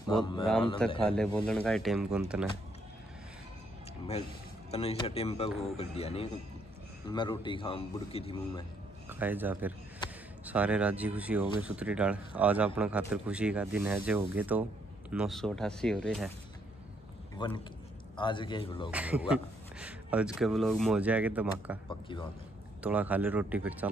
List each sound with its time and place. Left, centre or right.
0.2 s a man's voice: centre
1.0 s speech: centre
4.6 s a man's voice: centre
9.1 s speech: centre
17.4 s a man's voice: centre
18.9 s speech: centre
21.8 s a man's voice: centre
22.8 s speech: centre